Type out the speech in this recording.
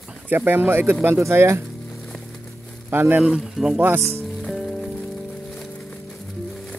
Siapa yang mau ikut bantu saya panen lengkuas?